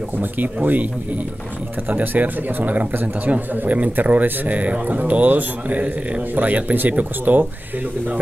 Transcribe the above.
Como equipo y tratar de hacer, pues, una gran presentación. Obviamente errores como todos, por ahí al principio costó.